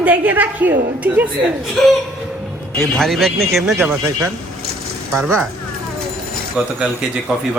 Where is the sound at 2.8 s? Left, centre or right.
Centre.